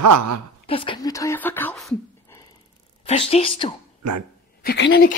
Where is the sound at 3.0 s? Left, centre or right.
Centre.